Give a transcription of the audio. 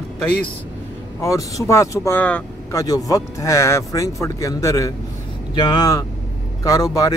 23 और सुबह सुबह का जो वक्त है फ्रैंकफर्ट के अंदर, जहां कारोबार।